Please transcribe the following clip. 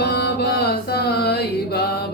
Baba Sai Baba.